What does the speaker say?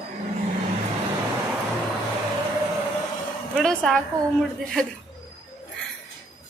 ಬಿಡು ಸಾಕು, ಹೂ ಮುಡ್ದಿರೋದು.